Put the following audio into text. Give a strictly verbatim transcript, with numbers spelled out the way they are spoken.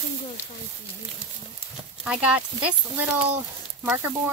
I got this little marker board.